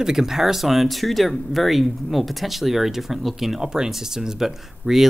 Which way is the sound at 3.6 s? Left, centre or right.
Centre.